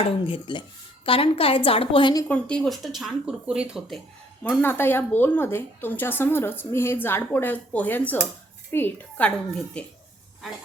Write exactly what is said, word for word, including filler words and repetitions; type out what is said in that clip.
काढून घेतले. कारण काय, जाड पोह्याने कोणतीही गोष्ट छान कुरकुरीत होते. म्हणून आता या बोलमध्ये तुमच्यासमोरच मी हे जाड पोळ्या पोह्यांचं पीठ काढून घेते. आणि.